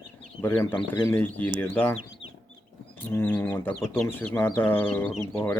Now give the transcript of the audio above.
Беремо там 3 неділі, да? От, а потім ще ж треба, грубо говоря,